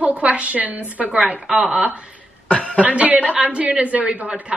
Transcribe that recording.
Questions for Greg are, I'm doing a Zoe podcast.